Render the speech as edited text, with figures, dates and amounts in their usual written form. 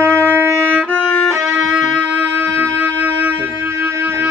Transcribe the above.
2, 3, 4.